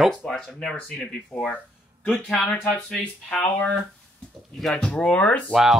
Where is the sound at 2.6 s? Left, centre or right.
Centre.